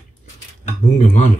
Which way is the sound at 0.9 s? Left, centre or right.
Centre.